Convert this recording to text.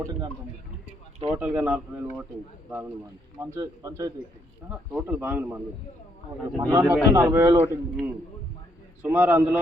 Voting ఎంత ఉంది? టోటల్గా 40,000 ఓటింగ్ భామిని మండలం. పంచాయతీ. టోటల్ భామిని మండలం. మండలం మొత్తం 40,000 ఓటింగ్. సుమారు అందులో.